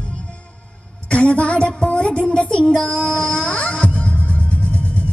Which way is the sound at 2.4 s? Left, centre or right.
Left.